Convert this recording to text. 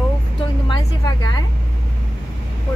Eu tô indo mais devagar.